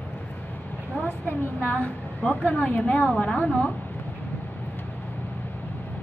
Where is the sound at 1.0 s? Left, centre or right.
Left.